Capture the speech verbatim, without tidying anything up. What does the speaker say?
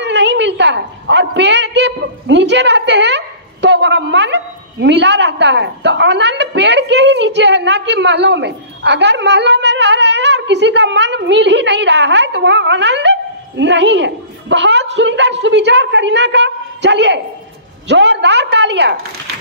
नहीं मिलता है, और पेड़ के नीचे रहते हैं तो वह मन मिला रहता है। तो आनंद पेड़ के ही नीचे है, ना कि महलों में। अगर महलों में रह रहे हैं और किसी का मन मिल ही नहीं रहा है तो वहां आनंद नहीं है। बहुत सुंदर सुविचार करीना का। चलिए जोरदार तालियां।